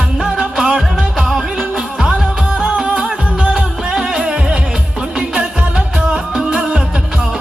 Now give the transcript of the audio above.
അന്നേരം പാടണ കാവിൽ കാലമാറാടുന്നൊരമ്മേ, പൊന്നിങ്ങൾ കലക്കാത്തു നല്ല ചക്ക.